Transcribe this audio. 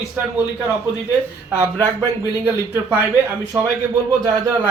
Eastern মল্লিকার অপোজিটে, BRAC bank building এর লিফটের 5-এ। আমি সবাইকে বলবো, যারা যারা।